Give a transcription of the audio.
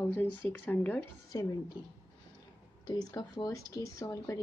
1670। तो इसका first case solve करेंगे।